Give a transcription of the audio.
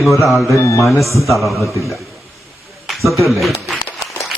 ഒരാളുടെ മനസ്സ് തളർന്നിട്ടില്ല. സത്യമല്ലേ?